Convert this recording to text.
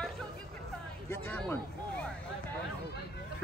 Get that one.